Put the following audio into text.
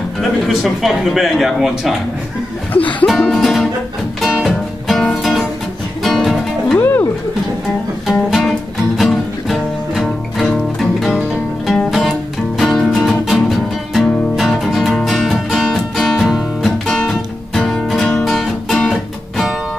Let me put some funk in the band gap one time. Woo!